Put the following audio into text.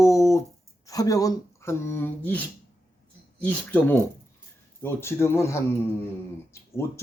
화병은 한 20.5, 요 지름은 한 5.